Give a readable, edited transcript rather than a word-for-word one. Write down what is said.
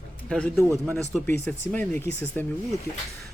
Кажуть, да от, в мене 150 сімей, на якійсь системі вуликів.